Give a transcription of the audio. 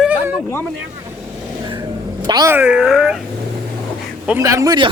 ดันตรงหัวมันเนี่ย ไป ผมดันมือเดียว